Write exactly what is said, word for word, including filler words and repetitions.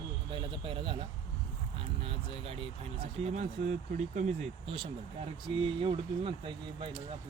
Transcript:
बैलाचा पैरा झाला आणि आज गाडी फायनलसाठी. अशी माणसं थोडी कमीच आहेत. हो, शंभर टक्के. कारण की एवढं तुम्ही म्हणताय की बैलाचं आपलं.